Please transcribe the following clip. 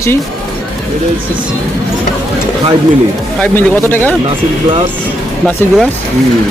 এটা হচ্ছে 5 মিলি। 5 মিলি কত টাকা? নাসির গ্লাস। নাসির গ্লাস।